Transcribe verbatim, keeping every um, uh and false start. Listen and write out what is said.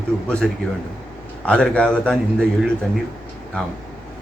உபசரிக்க வேண்டும். அதற்காகத்தான் இந்த எள்ளு தண்ணீர் நாம்.